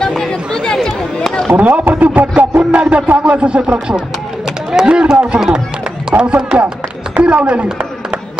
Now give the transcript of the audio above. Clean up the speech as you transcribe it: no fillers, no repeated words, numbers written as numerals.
अप्रतिम फटका, पुन्हा एकदा चांगला क्षेत्ररक्षण, नीट धाव चेंडू, धावसंख्या स्थिरावलेली.